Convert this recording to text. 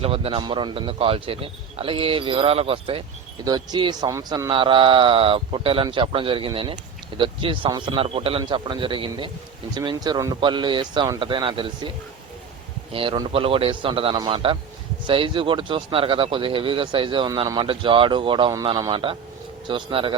వద్ద నెంబర్ ఉంటుంది, కాల్ చేయండి. అలాగే వివరాలకు వస్తే ఇది వచ్చి సంవత్సరన్నర పొట్టేలు అని చెప్పడం జరిగిందని. ఇది వచ్చి సంవత్సరన్నర పొట్టేలు అని చెప్పడం జరిగింది. ఇంచుమించు 2 పళ్ళు వేస్తూ ఉంటుంది నాకు తెలిసి. 2 పళ్ళు కూడా వేస్తూ ఉంటుంది అనమాట. సైజు కూడా చూస్తున్నారు కదా, కొద్దిగా హెవీగా సైజే ఉందన్నమాట. జాడు కూడా ఉందన్నమాట, చూస్తున్నారు కదా.